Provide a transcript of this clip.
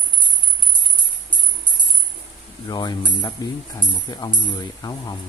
Rồi mình đã biến thành một cái ông người áo hồng.